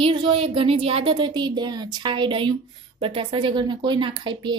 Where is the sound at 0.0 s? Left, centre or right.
Centre.